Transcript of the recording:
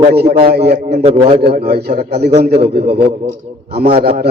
বা এই ১ নম্বর ওয়ার্ডের নয়, সারা কালীগঞ্জের অভিভাবক। আমার আপনার।